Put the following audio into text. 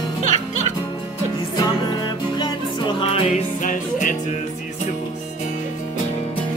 Die Sonne brennt so heiß, als hätte sie's gewusst.